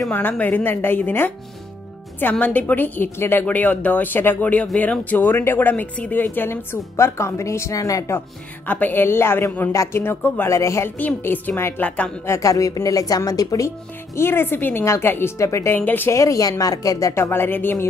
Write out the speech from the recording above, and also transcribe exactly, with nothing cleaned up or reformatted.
മണം വരുന്നുണ്ട് ഇതിന്. ചമ്മന്തിപ്പൊടി ഇഡ്ഡലിയുടെ കൂടെയോ ദോശയുടെ കൂടെയോ വെറും ചോറിന്റെ കൂടെ മിക്സ് ചെയ്ത് കഴിച്ചാലും സൂപ്പർ കോമ്പിനേഷനാണ് കേട്ടോ. അപ്പോൾ എല്ലാവരും ഉണ്ടാക്കി നോക്കൂ. വളരെ ഹെൽത്തിയും ടേസ്റ്റിയുമായിട്ടുള്ള കറിവേപ്പിന്റെ ചമ്മന്തിപ്പൊടി. ഈ റെസിപ്പി നിങ്ങൾക്ക് ഇഷ്ടപ്പെട്ടുവെങ്കിൽ ഷെയർ ചെയ്യാൻ മറക്കരുത് കേട്ടോ. വളരെയധികം.